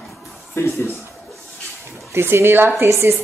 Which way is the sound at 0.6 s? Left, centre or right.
Left.